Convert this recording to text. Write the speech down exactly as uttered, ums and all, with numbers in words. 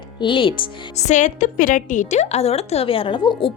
Leads சேர்த்து பிரட்டிட்டு அதோட தேவையான அளவு உப்பு.